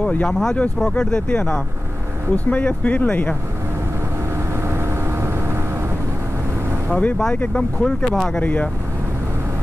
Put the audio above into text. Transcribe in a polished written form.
Yamaha जो Sprocket देती है ना, उसमें ये फील नहीं है। अभी बाइक एकदम खुल के भाग रही है।